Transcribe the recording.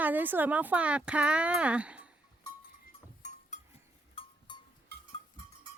สวยๆมาฝากค่ะ